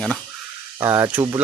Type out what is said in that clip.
Ano, tubular.